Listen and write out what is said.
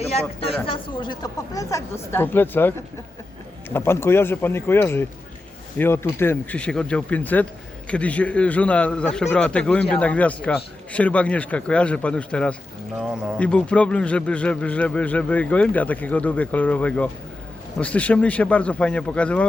Jak ktoś zasłuży, to po plecach dostanie. Po plecach. A pan kojarzy, pan nie kojarzy. I o tu ten, Krzysiek oddział 500. Kiedyś żona zawsze brała te gołębie na gwiazdka. Szczerba Agnieszka, kojarzy pan już teraz. No, no. I był problem, żeby gołębia takiego dubie kolorowego. Bo z Tyszemli się bardzo fajnie pokazywał.